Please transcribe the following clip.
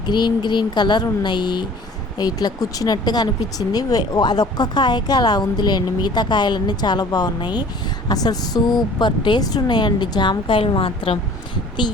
Green green colour ఉన్నాయి, ఇట్లా కుచ్చినట్టుగా అనిపించింది. అదొక్క కాయకే అలా ఉందిలేండి, మిగతా కాయలన్నీ చాలా బాగున్నాయి. అసలు సూపర్ టేస్ట్ ఉన్నాయండి జామకాయలు మాత్రం.